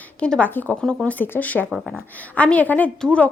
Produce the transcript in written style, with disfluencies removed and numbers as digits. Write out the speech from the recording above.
কিন্তু বাকি কখনো কোনো সিক্রেট শেয়ার করবে না। আমি এখানে দু রকম।